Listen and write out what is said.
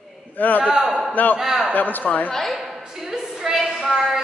No, no, that one's fine. Right? Two straight bars.